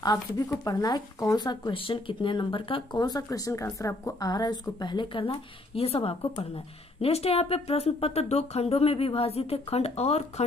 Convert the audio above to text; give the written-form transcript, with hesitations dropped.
आप सभी को पढ़ना है कौन सा क्वेश्चन कितने नंबर का, कौन सा क्वेश्चन का आंसर आपको आ रहा है उसको पहले करना है, ये सब आपको पढ़ना है। नेक्स्ट है यहाँ पे प्रश्न पत्र दो खंडों में विभाजित है, खंड अ और खंड।